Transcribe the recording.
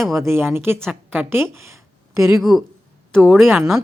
ఉదయానికి చక్కటి పెరుగు తోడు అన్నం.